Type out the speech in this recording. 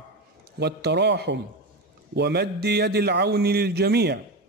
والتراحم ومد يد العون للجميع.